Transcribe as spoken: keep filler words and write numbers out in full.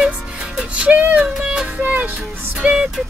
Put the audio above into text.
You chew my flesh and spit the